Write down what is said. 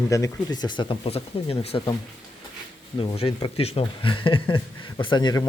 Ніде не крутиться, все там позаклинено, все там. Ну, вже він практично останній ремонт.